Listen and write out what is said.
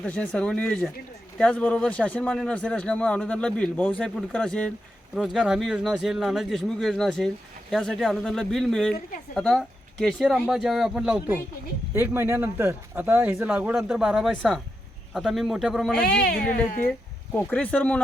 मार्गदर्शन, सर्व नियोजन. त्याचबरोबर शासनमान्य नर्सरी असल्यामुळे अनुदानला बिल, भाऊसाहेब फुंडकर असेल, रोजगार हमी योजना असेल, नानाजी देशमुख योजना असेल, यासाठी अनुदानला बिल मिळेल. आता केशर आंबा ज्यावेळी आपण लावतो एक महिन्यानंतर, आता ह्याचं लागवड अंतर 12 बाय 6. आता मी मोठ्या प्रमाणात जे दिलेले आहे ते कोकरे सर म्हणून.